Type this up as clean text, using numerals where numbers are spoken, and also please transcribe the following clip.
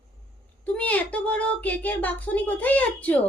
তুমি এত বড় কেকের বাক্স নিয়ে কোথায় যাচ্ছ?